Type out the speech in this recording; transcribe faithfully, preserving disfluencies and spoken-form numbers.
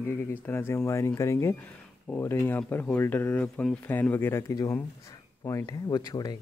कि किस तरह से हम वायरिंग करेंगे और यहाँ पर होल्डर फ़ैन वगैरह के जो हम पॉइंट हैं वो छोड़ेंगे।